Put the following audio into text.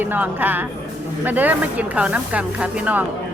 พี่น้องค่ะ มาเด้อมากินข้าวนำกันค่ะพี่น้อง